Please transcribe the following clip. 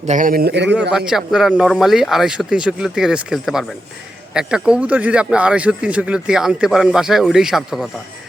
দেখেন আমি এগুলোর বাচ্চা আপনারা নর্মালি 250-300 কিলো থেকে রেস খেলতে পারবেন। একটা কবুতর যদি আপনি 250-300 কিলো থেকে আনতে পারেন বাসায়, ওইটাই সার্থকতা।